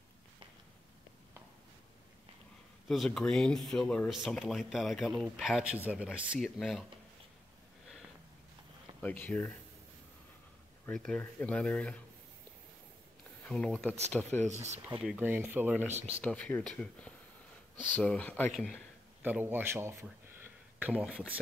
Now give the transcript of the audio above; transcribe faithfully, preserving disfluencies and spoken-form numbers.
There's a grain filler or something like that. I got little patches of it. I see it now. Like here, right there in that area. I don't know what that stuff is. It's probably a grain filler, and there's some stuff here too. So I can, that'll wash off or come off with sand.